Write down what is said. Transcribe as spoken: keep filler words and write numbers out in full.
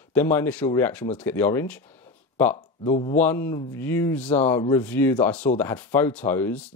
Then my initial reaction was to get the orange, but the one user review that I saw that had photos